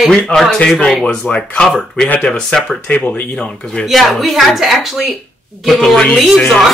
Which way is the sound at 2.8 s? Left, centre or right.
Left.